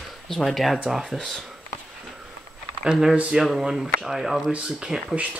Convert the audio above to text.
This is my dad's office. And there's the other one, which I obviously can't push.